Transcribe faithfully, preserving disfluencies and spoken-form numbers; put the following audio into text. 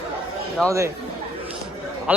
जाऊ दे.